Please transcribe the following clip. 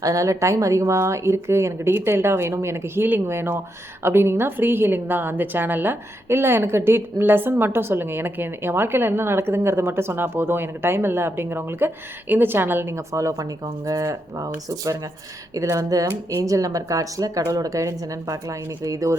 அதனால் டைம் அதிகமாக இருக்குது, எனக்கு டீட்டெயில்டாக வேணும், எனக்கு ஹீலிங் வேணும் அப்படின்னீங்கன்னா ஃப்ரீ ஹீலிங் தான் அந்த சேனலில். இல்லை எனக்கு லெசன் மட்டும் சொல்லுங்கள், எனக்கு என் வாழ்க்கையில் என்ன நடக்குதுங்கிறத மட்டும் சொன்னால் போதும், எனக்கு டைம் இல்லை அப்படிங்கிறவங்களுக்கு இந்த சேனல் நீங்கள் ஃபாலோ பண்ணிக்கோங்க. வாவ், சூப்பருங்க. இதில் வந்து ஏஞ்சல் நம்பர் கார்ட்ஸில் கடவுளோட கைடன்ஸ் என்னென்னு பார்க்கலாம். இன்றைக்கி இது ஒரு